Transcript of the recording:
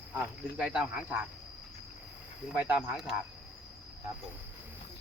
ดึงไปตามหางฉาก ดึงไปตามหางฉาก ครับผม